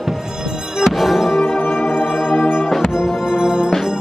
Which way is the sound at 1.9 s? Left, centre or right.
Left.